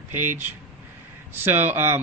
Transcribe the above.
Page. So